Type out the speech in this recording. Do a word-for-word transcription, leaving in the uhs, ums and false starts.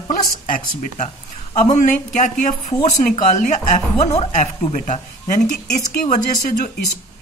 Plus x बेटा। अब हमने क्या किया, फोर्स निकाल लिया एफ वन और एफ टू बेटा, यानी कि इसकी वजह से जो इस।